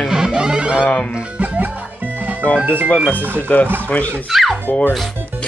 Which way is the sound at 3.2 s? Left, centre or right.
Right.